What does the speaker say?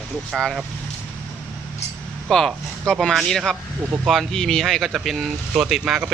ลูกค้านะครับ ก็ประมาณนี้นะครับ อุปกรณ์ที่มีให้ก็จะเป็นตัวติดมาก็